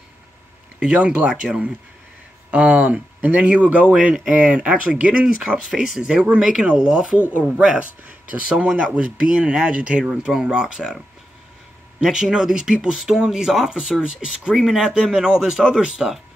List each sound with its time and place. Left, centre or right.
0.7 s speech: centre
12.0 s speech: centre